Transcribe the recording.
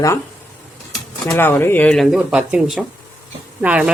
தான் நல்லா ஒரு 7லேருந்து ஒரு 10 நிமிஷம் நார்மலாக.